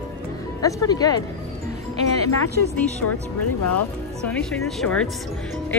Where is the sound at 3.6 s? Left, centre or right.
Left.